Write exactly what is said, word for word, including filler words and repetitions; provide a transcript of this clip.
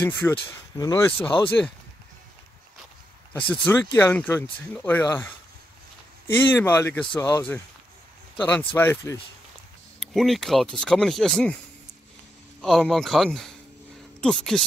Hinführt, in ein neues Zuhause, dass ihr zurückkehren könnt in euer ehemaliges Zuhause. Daran zweifle ich. Honigkraut, das kann man nicht essen, aber man kann Duftkissen.